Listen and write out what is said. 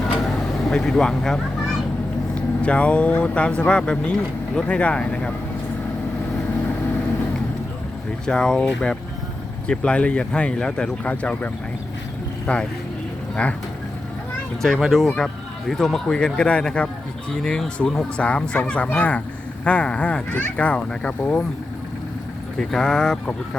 ไม่ผิดหวังครับ จะเอาตามสภาพแบบนี้ลดให้ได้นะครับ หรือจะเอาแบบ เก็บรายละเอียดให้แล้วแต่ลูกค้าจะเอาแบบไหน ได้ นะ สนใจมาดูครับ หรือโทรมาคุยกันก็ได้นะครับ อีกทีนึง 063-235-5579 นะครับผม โอเคครับ ขอบคุณครับ